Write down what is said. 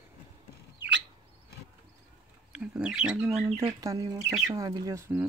Arkadaşlar limonun 4 tane yumurtası var biliyorsunuz.